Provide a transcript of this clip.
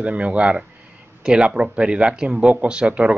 De mi hogar, que la prosperidad que invoco sea otorgada.